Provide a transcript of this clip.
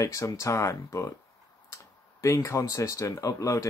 Take some time, but being consistent, uploading.